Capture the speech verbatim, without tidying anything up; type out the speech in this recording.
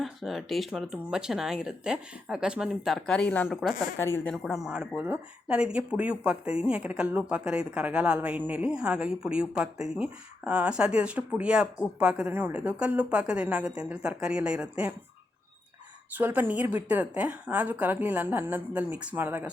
Taste ಮಾತ್ರ ತುಂಬ ಚೆನ್ನಾಗಿರುತ್ತೆ. ಅಕಸ್ಮಾತ್ ನಿಮ್ಗೆ ತರಕಾರಿ ಇಲ್ಲ ಅಂದರೂ ಕೂಡ ತರಕಾರಿ ಇಲ್ಲದೇನೂ ಕೂಡ ಮಾಡ್ಬೋದು. ನಾನು ಇದಕ್ಕೆ ಪುಡಿ ಉಪ್ಪು ಹಾಕ್ತಾಯಿದ್ದೀನಿ, ಯಾಕಂದರೆ ಕಲ್ಲು ಉಪ್ಪು ಹಾಕಿದ್ರೆ ಇದು ಕರಗಲ್ಲ ಅಲ್ವಾ ಎಣ್ಣೆಲಿ, ಹಾಗಾಗಿ ಪುಡಿ ಉಪ್ಪು ಹಾಕ್ತಾಯಿದ್ದೀನಿ. ಸಾಧ್ಯದಷ್ಟು ಪುಡಿಯ ಉಪ್ಪು ಹಾಕಿದ್ರೇ ಒಳ್ಳೆಯದು. ಕಲ್ಲು ಉಪ್ಪು ಹಾಕಿದ್ರೆ ಏನಾಗುತ್ತೆ ಅಂದರೆ ತರಕಾರಿ ಎಲ್ಲ ಇರುತ್ತೆ, ಸ್ವಲ್ಪ ನೀರು ಬಿಟ್ಟಿರುತ್ತೆ, ಆದರೂ ಕರಗಲಿಲ್ಲ ಅಂದರೆ ಅನ್ನದಲ್ಲಿ ಮಿಕ್ಸ್ ಮಾಡಿದಾಗ.